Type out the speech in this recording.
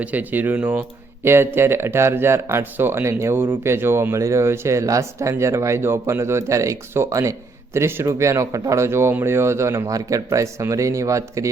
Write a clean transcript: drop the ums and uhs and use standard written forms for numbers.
છે જીરુનો, એ અત્યારે 18,890 રૂપિયા જોવા મળી રહ્યો છે. લાસ્ટ ટાઈમ જ્યારે વાયદો ઓપન હતો ત્યારે 130 રૂપિયાનો ઘટાડો જોવા મળ્યો હતો. અને માર્કેટ પ્રાઇસ સમરીની વાત કરીએ.